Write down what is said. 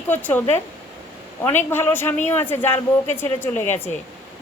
করছো ওদের? অনেক ভালো স্বামীও আছে যার বউকে ছেড়ে চলে গেছে।